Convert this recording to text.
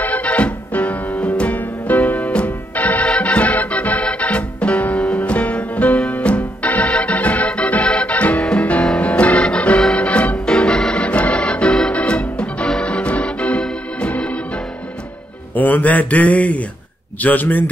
On that day, Judgment.